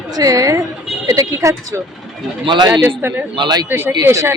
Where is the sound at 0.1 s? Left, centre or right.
Right.